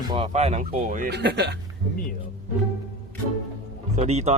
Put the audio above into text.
บ่ฝ้ายหนังโป๊เอ้ย บ่มีหรอก สวัสดีตอน